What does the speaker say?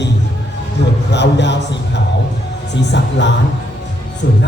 หนวดเครายาวสีขาว ศีรษะล้าน ส่วนหน้า